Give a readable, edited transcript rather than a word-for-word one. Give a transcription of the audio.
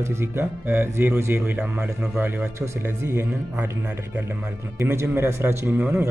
እዚህ ጋር 0 0 ይላል ማለት ነው value ዋቸው። ስለዚህ ይህንን add እናደርጋለን ማለት ነው። የመጀመሪያ ስራችን የሚሆነው።